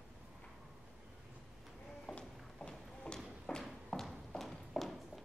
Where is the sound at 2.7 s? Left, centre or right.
Centre.